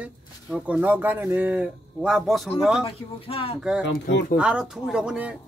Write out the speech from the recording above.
Ko nok ganani wa bosongo. Hwnkhe aro thubui rokmani.